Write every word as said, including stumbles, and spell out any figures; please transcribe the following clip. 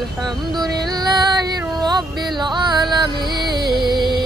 الحمد لله رب العالمين.